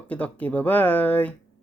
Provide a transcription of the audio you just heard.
Okie dokie, bye-bye.